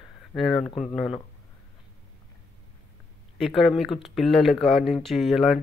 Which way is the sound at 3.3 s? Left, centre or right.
Centre.